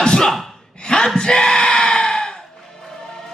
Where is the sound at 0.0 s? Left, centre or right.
Centre.